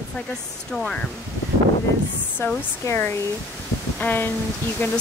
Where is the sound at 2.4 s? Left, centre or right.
Left.